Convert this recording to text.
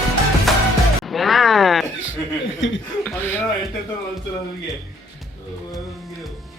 ಅವ್ನು ಏನೋ ಹೇಳ್ತಿರ್ತಾನೆ ಒಂದ್ಸಲ ನನಗೆ.